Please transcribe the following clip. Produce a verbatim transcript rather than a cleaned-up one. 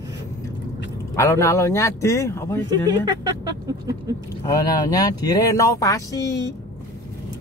Alun-alunnya di apa ya jenenge? Alun-alunnya direnovasi.